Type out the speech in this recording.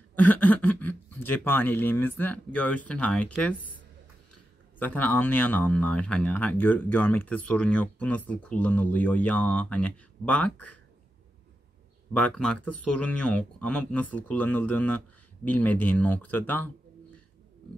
Cephaneliğimizi görsün herkes. Zaten anlayan anlar. Hani görmekte sorun yok. Bu nasıl kullanılıyor ya? Hani bakmakta sorun yok. Ama nasıl kullanıldığını bilmediğin noktada.